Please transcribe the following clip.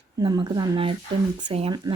നമുക്ക് നന്നായിട്ട് മിക്സ് ചെയ്യാം.